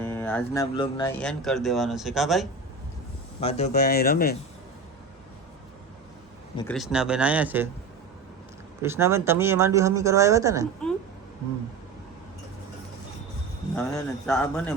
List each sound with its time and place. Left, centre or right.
0.0 s speech: centre
1.2 s speech: centre
3.4 s speech: left
6.6 s speech: centre
8.8 s speech: centre
13.7 s speech: centre